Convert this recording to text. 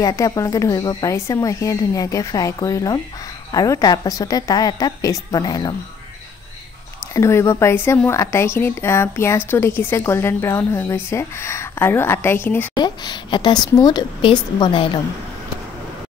ইয়াতে আপোনালোকে ধৰিব পাৰিছে, মই এইখিনি ধুনীয়াকৈ ফ্ৰাই কৰি ল'ম আৰু তাৰপাছতে তাৰ এটা পেষ্ট বনাই ল'ম। ধৰিব পাৰিছে, মোৰ আটাইখিনি পিঁয়াজটো দেখিছে গল্ডেন ব্ৰাউন হৈ গৈছে আৰু আটাইখিনি এটা স্মুথ পেষ্ট বনাই ল'ম।